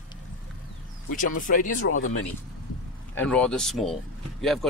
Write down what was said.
Which I'm afraid is rather mini and rather small. You have got